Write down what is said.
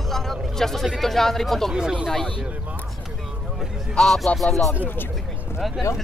Často se tyto žánry potom prolínají a bla bla bla. Jo?